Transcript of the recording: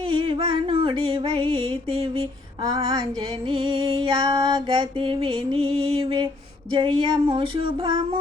జీవనుడివైతివి ఆంజనేయాగతివి నీవే జయము శుభము.